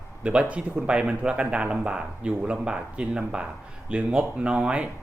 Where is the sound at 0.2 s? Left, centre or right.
Centre.